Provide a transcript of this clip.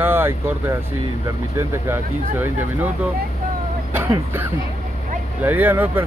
Hay cortes así intermitentes cada 15, 20 minutos. La idea no es